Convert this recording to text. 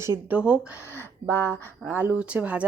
সিদ্ধ হোক বা আলু উচ্ছে ভাজা।